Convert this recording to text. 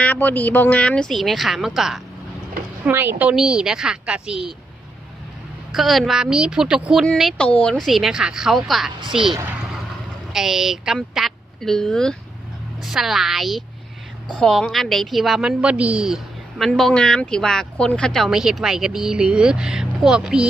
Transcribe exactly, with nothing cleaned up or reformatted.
บ่ดีบ่งามจังซี่แหมค่ะมันก็ ไม้ตัวนี้นะคะก็สิ เขาเอิ้นว่ามีพุทธคุณในโตจังซี่แหมค่ะเขาก็สิ ไอ้กำจัดหรือ สลาย ของอันใดที่ว่ามันบ่ดี มันบ่งามที่ว่าคนเขาเจ้ามาเฮ็ดไว้ก็ดี หรือพวกผี